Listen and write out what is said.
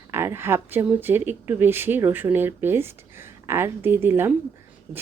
আর half চামচের একটু বেশি রসুনের পেস্ট, আর দিয়ে দিলাম।